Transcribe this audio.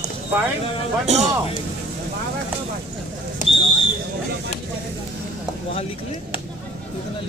Point 19। वहाँ लिख ले।